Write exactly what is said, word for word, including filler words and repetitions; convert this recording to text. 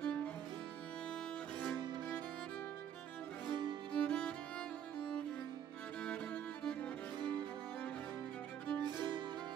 (no speech)